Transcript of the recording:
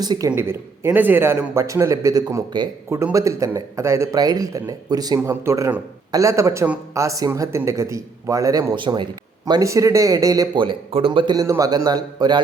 ആശ്വസിക്കേണ്ടി വരും. ഇണചേരാനും ഭക്ഷണ ലഭ്യതക്കുമൊക്കെ കുടുംബത്തിൽ തന്നെ, അതായത് പ്രൈഡിൽ തന്നെ ഒരു സിംഹം തുടരണം. അല്ലാത്ത പക്ഷം ആ സിംഹത്തിന്റെ ഗതി വളരെ മോശമായിരിക്കും. മനുഷ്യരുടെ ഇടയിലെ പോലെ കുടുംബത്തിൽ നിന്നും അകന്നാൽ ഒരാൾ